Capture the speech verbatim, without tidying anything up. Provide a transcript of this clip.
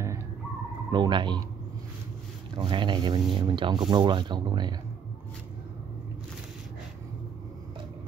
Cục nu này. Còn hai này thì mình mình chọn cục nu rồi, chọn cục nu này rồi.